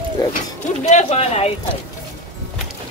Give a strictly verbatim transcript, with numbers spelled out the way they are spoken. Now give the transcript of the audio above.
Tout devan la e kay.